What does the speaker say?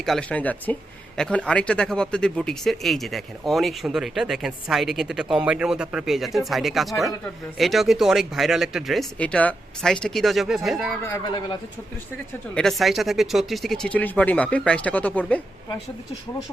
কালেকশনে যাচ্ছি এখন। আরেকটা দেখাবো আপনাদের বুটিক্সের। এই যে দেখেন, অনেক সুন্দর এটা। দেখেন, সাইডে কিন্তু এটা কম্বাইন্ডের মধ্যে আপনারা পেয়ে যাচ্ছেন, সাইডে কাজ করা। এটাও কিন্তু অনেক ভাইরাল একটা ড্রেস। এটা সাইজটা কি দেওয়া যাবে ভাই? অ্যাভেলেবেল আছে 36 থেকে 46। এটা সাইজটা থাকবে 36 থেকে 46 বডি মাপে। প্রাইসটা কত পড়বে? প্রাইসটা দিচ্ছে 1600।